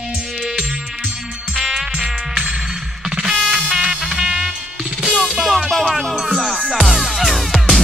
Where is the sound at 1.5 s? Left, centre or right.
Centre.